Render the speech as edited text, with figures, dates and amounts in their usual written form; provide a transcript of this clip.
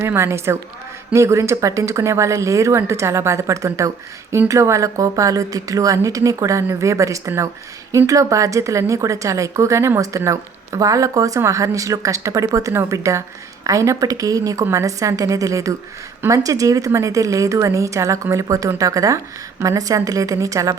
మానేశావు. నీ గురించి పట్టించుకునే వాళ్ళే లేరు అంటూ చాలా బాధపడుతుంటావు. ఇంట్లో వాళ్ళ కోపాలు, తిట్లు అన్నిటినీ కూడా నువ్వే భరిస్తున్నావు. ఇంట్లో బాధ్యతలన్నీ కూడా చాలా ఎక్కువగానే మోస్తున్నావు. వాళ్ళ కోసం అహర్నిశలు కష్టపడిపోతున్నావు బిడ్డ. అయినప్పటికీ నీకు మనశ్శాంతి అనేది లేదు, మంచి జీవితం అనేది లేదు అని చాలా కుమిలిపోతూ ఉంటావు కదా. మనశ్శాంతి లేదని చాలా.